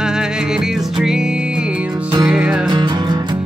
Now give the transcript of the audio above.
These dreams, yeah.